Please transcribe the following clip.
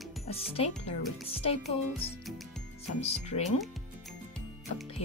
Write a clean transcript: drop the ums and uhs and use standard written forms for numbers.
A stapler with staples, some string, a pair